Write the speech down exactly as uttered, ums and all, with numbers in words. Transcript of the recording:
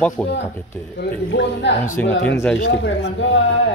湖にかけて、えー、温泉が点在しててですね。